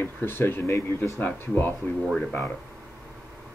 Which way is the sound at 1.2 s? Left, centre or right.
Left.